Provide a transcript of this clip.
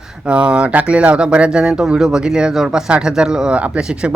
टाकलेला होता. बऱ्याच जणांनी तो व्हिडिओ बघितलेला. जवळपास 60,000 आपल्या शिक्षक.